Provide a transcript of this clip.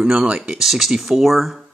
Number like 64.